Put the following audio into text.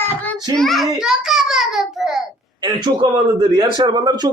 Şimdi Çok havalıdır. Evet, çok havalıdır. Yarış arabaları çok.